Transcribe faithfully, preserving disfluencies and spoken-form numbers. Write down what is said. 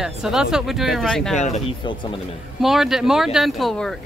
Yeah, so that's what we're doing right now. In Canada, he filled some of them in. More de more dental work.